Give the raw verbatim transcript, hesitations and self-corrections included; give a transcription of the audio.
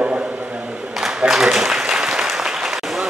అవకాశం. Thank you.